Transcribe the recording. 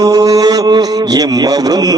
ಎಂಬ.